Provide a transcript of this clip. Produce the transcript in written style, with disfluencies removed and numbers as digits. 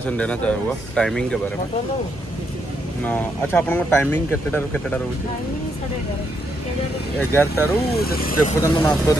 देना चाहूँगा टाइमिंग के बारे में। अच्छा, ଆପଣଙ୍କ ଟାଇମିଂ କେତେଟାରୁ କେତେଟା ରହୁଛି? 11ଟାରୁ ଯେପର୍ଯ୍ୟନ୍ତ ନ।